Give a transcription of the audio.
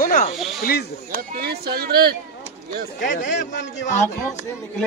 ना please. Please celebrate. आंखों से निकले।